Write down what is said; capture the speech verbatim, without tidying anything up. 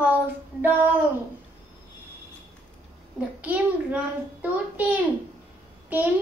House down. The Kim runs to Tim. Tim.